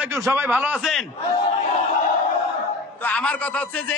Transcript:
সবাই ভালো আছেন? তো আমার কথা হচ্ছে যে